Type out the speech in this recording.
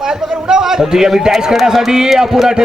परंतु यावेळी डॅश करण्यासाठी अपुरा.